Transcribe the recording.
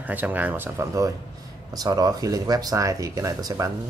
200.000 một sản phẩm thôi. Và sau đó khi lên website thì cái này tôi sẽ bán.